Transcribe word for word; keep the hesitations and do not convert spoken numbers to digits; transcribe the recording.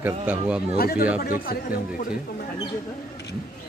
करता हुआ मोर भी आप देख सकते हैं। देखिए।